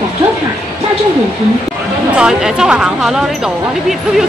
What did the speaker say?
廣州塔、大眾點評。咁再周圍行下啦，呢度，哇！呢邊都要。